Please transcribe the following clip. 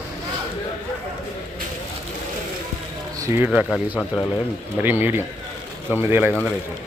Seed రకాలు ఈ సంవత్సరాలు మరీ మీడియం 9,500 వేశారు.